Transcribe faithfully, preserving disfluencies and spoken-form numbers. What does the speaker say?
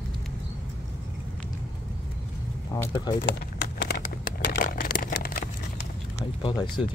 好，再开一条，一包才四条。